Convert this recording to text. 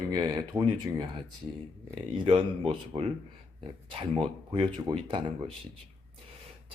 중요해, 돈이 중요하지. 이런 모습을 잘못 보여주고 있다는 것이죠.